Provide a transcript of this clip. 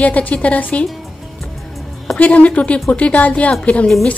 था अच्छी तरह से। और फिर हमने टूटी फूटी डाल दिया और फिर हमने मिक्स।